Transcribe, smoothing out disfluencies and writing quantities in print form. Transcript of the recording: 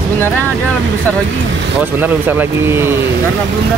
Sebenarnya dia lebih besar lagi. Oh, sebenarnya lebih besar lagi. Karena belum.